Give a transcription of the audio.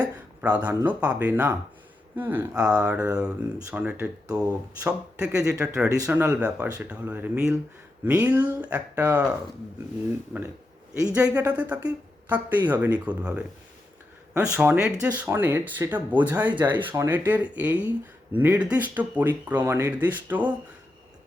প্রাধান্য পাবে না। আর সনেটের তো সব থেকে যেটা ট্র্যাডিশনাল ব্যাপার সেটা হলো এর মিল। মিল একটা মানে এই জায়গাটাতে তাকে থাকতেই হবে নিখুঁতভাবে। সনেট যে সনেট সেটা বোঝাই যায় সনেটের এই নির্দিষ্ট পরিক্রমা, নির্দিষ্ট।